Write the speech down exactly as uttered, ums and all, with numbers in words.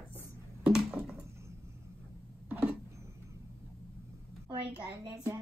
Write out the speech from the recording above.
Organism.